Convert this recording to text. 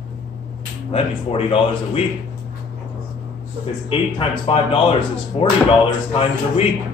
That'd be $40 a week. Because 8 times $5 is $40 times a week.